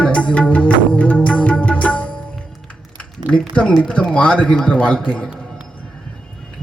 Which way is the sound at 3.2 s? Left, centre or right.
Right.